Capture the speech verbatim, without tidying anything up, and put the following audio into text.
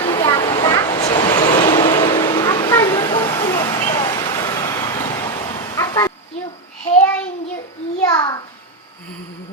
아빠? 아빠 눈 오픈했어. 아빠, you hair in your ear.